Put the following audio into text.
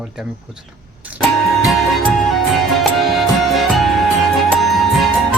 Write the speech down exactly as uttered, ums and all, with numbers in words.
वरती आम्ही पोहोचलो.